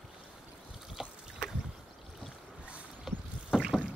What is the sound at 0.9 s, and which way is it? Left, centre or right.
Boat, centre.